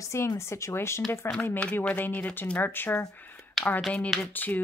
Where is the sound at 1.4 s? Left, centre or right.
Left.